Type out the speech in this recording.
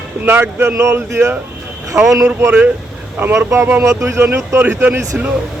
নাক দিয়ে নল দিয়ে খাওয়ানোর পরে আমার বাবা মা দুইজনে উত্তর হিতানি ছিল।